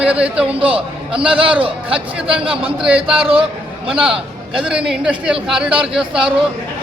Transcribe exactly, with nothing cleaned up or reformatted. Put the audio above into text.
ఏదైతే ఉందో అన్నగారు ఖచ్చితంగా మంత్రి అవుతారు. మన కదిరిని ఇండస్ట్రియల్ కారిడార్ చేస్తారు.